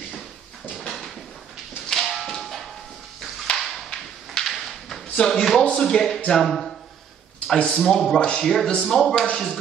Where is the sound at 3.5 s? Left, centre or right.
Left.